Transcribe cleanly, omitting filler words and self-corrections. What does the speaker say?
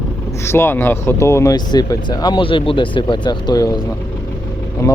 В шлангах, ото воно і сипеться. А може, й буде сипатися, хто його зна. Воно.